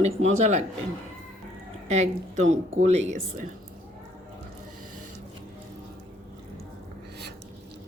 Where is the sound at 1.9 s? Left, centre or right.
Right.